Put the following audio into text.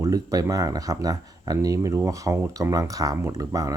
ลึกไปมากนะครับนะ อันนี้ไม่รู้ว่าเขากำลังขาหมดหรือเปล่านะ